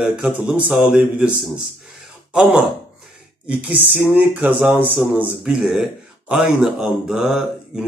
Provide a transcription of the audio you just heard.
Katılım sağlayabilirsiniz. Ama ikisini kazansanız bile aynı anda